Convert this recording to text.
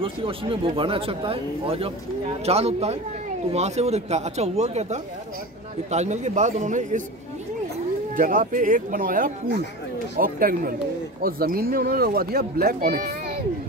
सूरज की रोशनी में वो गाना अच्छा लगता है और जब चांद होता है तो वहाँ से वो दिखता है। अच्छा हुआ क्या था कि ताजमहल के बाद उन्होंने इस जगह पे एक बनवाया पूल ऑक्टागोनल, और ज़मीन में उन्होंने लगवा दिया ब्लैक ऑनिक्स।